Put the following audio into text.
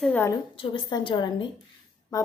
చాలు చూపిస్తాను చూడండి. మా.